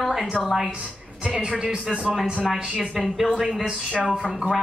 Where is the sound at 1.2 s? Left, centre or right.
Right.